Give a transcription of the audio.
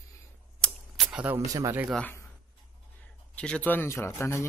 好的，我们先把这只钻进去了，但是它应。